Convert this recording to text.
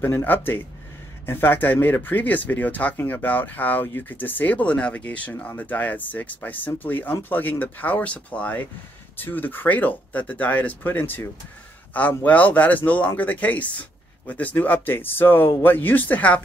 Been an update. In fact, I made a previous video talking about how you could disable the navigation on the Dyad 6 by simply unplugging the power supply to the cradle that the Dyad is put into. Well, that is no longer the case with this new update. So what used to happen